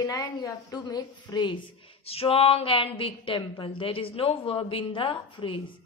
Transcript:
And you have to make phrase. Strong and big temple. There is no verb in the phrase.